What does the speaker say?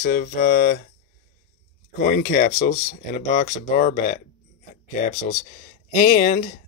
Of coin capsules and a box of Barbat capsules. And